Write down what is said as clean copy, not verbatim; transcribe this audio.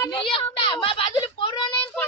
मी एकटा, माझ्या बाजूला पोरं नाही.